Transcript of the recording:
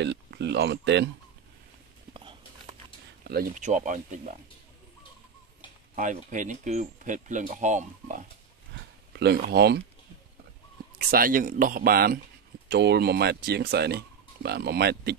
ល្អមែនទែន។ ឥឡូវខ្ញុំភ្ជាប់ឲ្យបន្តិចបាទ។ ហើយប្រភេទនេះគឺប្រភេទភ្លើងក្រហមបាទ ភ្លើងក្រហមខ្សែយើងដោះបានចូល1ម៉ែត្រជាងខ្សែនេះបាទ 1ម៉ែត្រតិច។